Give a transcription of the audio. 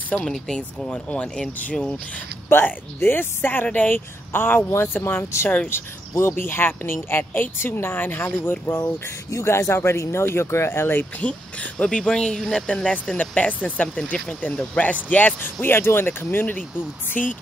So many things going on in June. But this Saturday, our once a month church will be happening at 829 Hollywood Road. You guys already know your girl LA Pink will be bringing you nothing less than the best and something different than the rest. Yes, we are doing the community boutique.